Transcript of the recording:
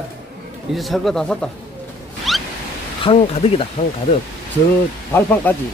이제 살 거 다 샀다. 한 가득이다, 한 가득. 저 발판까지.